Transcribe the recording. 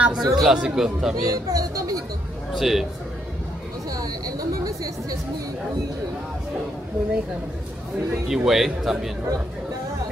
Es un clásico también. Pero de todo México. Sí. O sea, el no mames sí es muy, muy... Muy mexicano. Y güey también, ¿no?